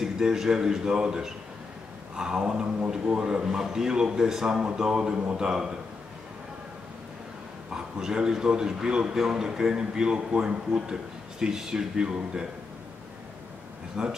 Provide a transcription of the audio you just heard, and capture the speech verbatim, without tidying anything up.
Gde želiš da odeš? A ona mu odgovara, ma bilo gde, samo da odem odavde. Pa ako želiš da odeš bilo gde, onda kreni bilo kojim putem, stići ćeš bilo gde. E, znači,